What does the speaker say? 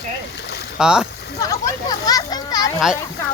हा. हाय.